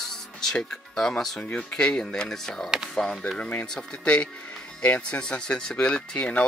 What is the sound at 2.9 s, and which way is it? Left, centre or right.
Speech, centre.